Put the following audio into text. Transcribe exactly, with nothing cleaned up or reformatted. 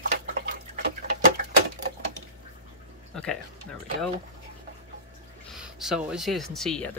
Okay, there we go. So as you guys can see, yeah,